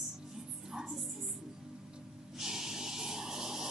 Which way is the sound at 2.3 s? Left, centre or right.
Centre.